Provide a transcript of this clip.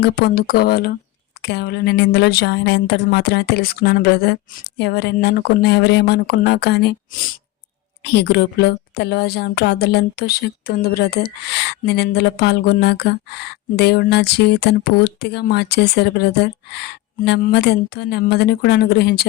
పొందుకోవాలో కేవలం నేను ఇందులో జాయిన్ అయిన తర్వాత మాత్రమే తెలుసుకున్నాను బ్రదర్. ఎవరెన్ని అనుకున్నా, ఎవరేమనుకున్నా కానీ ఈ గ్రూప్లో తెల్లవారుజాము ప్రార్థనలు ఎంతో శక్తి ఉంది బ్రదర్. నేను ఇందులో పాల్గొన్నాక దేవుడు నా జీవితాన్ని పూర్తిగా మార్చేశారు బ్రదర్. నెమ్మది, ఎంతో నెమ్మదిని కూడా అనుగ్రహించారు.